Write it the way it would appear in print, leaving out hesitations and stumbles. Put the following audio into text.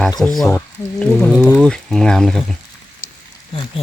สดๆ โอ้ย งามเลยครับ งามแฮ